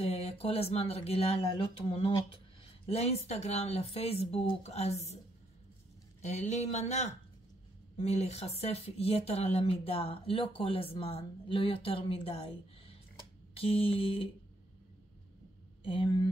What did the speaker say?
כל הזמן רגילה להעלות תמונות לאינסטגרם, לפייסבוק, אז להימנע מלהיחשף יתר על המידה, לא כל הזמן, לא יותר מדי, כי.